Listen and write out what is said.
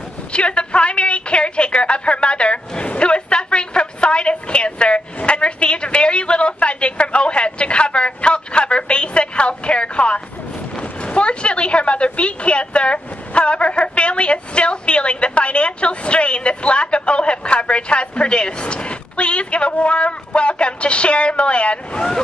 She was the primary caretaker of her mother, who was suffering from sinus cancer and received very little funding from OHIP to help cover basic health care costs. Fortunately, her mother beat cancer. However, her family is still feeling the financial strain this lack of OHIP coverage has produced. Please give a warm welcome to Sharon Milan.